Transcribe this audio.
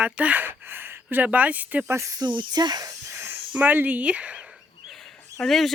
Вже бачите, пасуться малі. Але вже.